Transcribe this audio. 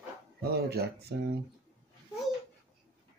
Hello, Jackson.